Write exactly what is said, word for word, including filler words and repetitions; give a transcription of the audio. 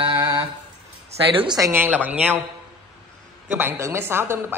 Size đứng size ngang là bằng nhau. Các bạn từ mét sáu tới mét bảy.